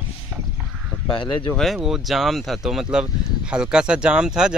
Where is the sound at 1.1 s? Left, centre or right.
Left.